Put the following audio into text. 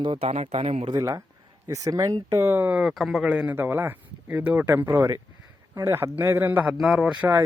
ತಾನಾಗಿ ತಾನೇ ಮುರಿದಿಲ್ಲ. ಈ ಸಿಮೆಂಟ್ ಕಂಬಗಳೇನಿದಾವಲ್ಲ, ಇದು ಟೆಂಪ್ರವರಿ. ನೋಡಿ, 15ರಿಂದ 16 ವರ್ಷ.